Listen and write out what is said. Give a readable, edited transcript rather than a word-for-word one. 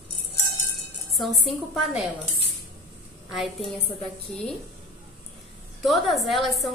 São 5 panelas. Aí tem essa daqui. Todas elas são